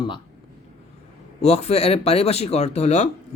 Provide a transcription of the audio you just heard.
ওয়াকফে এর পারিভাষিক অর্থ হলো।